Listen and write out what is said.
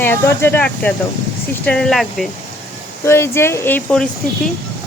হ্যাঁ, দরজাটা আটকে দাও, সিস্টারে লাগবে। তো এই যে এই পরিস্থিতি।